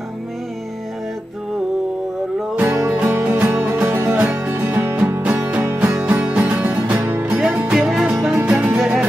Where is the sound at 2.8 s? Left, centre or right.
Right.